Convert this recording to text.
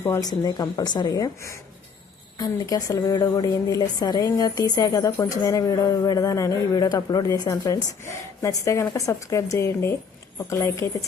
పోవాల్సిందే కంపల్సరీగా. అందుకే అసలు వీడియో కూడా ఏం తీయలేదు. సరే ఇంకా తీసా కదా, కొంచెమైనా వీడియో పెడదానని ఈ వీడియో అప్లోడ్ చేశాను ఫ్రెండ్స్. నచ్చితే కనుక సబ్స్క్రైబ్ చేయండి, ఒక లైక్ అయితే.